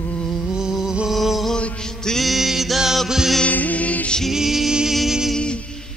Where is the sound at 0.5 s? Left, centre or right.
Centre.